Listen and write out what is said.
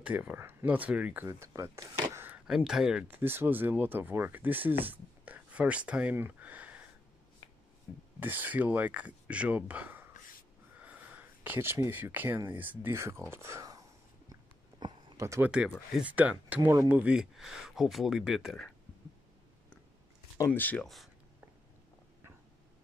Whatever. Not very good, but I'm tired. This was a lot of work. This is first time this feel like job. Catch Me If You Can is difficult. But whatever. It's done. Tomorrow movie, hopefully better. On the shelf.